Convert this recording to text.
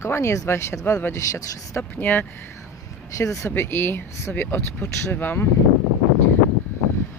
Jest 22-23 stopnie. Siedzę sobie i sobie odpoczywam.